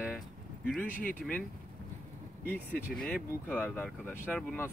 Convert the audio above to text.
Yürüyüş eğitimin ilk seçeneği bu kadardı arkadaşlar. Bundan